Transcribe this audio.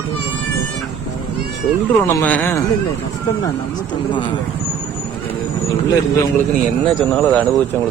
சொல்றோம் நம்ம. இல்லை, கஷ்டம் தான் நம்ம சொல்றது. உள்ள இருக்கிறவங்களுக்கு நீ என்ன சொன்னாலும் அதை அனுபவிச்சவங்களுக்கு.